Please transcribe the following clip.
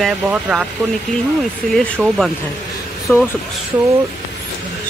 मैं बहुत रात को निकली हूँ, इसीलिए शो बंद है। शो।